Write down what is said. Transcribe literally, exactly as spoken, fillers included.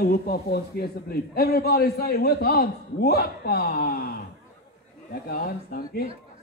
Hoepa vir ons gee asseblief. Everybody say with Hans. Hoepa. Lekker Hans, dankie.